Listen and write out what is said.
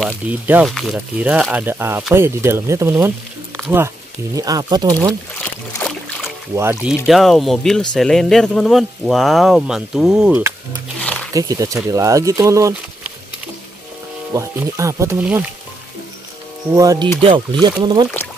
Wadidaw, kira-kira ada apa ya di dalamnya teman-teman? Wah, ini apa teman-teman? Wadidaw, mobil selender teman-teman. Wow, mantul. Oke, kita cari lagi teman-teman. Wah, ini apa teman-teman? Wadidaw, lihat teman-teman.